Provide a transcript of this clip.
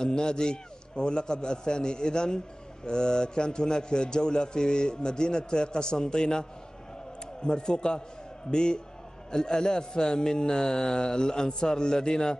النادي، وهو اللقب الثاني. إذن كانت هناك جولة في مدينة قسنطينة مرفوقة بالآلاف من الأنصار الذين.